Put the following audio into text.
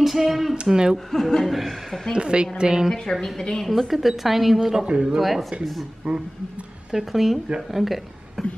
Tim. Nope. The fake Dane. Picture, meet the Danes. Look at the tiny little glasses. They're clean? Yeah. Okay.